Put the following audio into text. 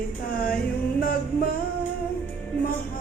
Tayong nagmamahal.